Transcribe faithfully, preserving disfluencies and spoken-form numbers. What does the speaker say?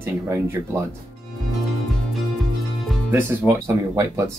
Around your blood. This is what some of your white blood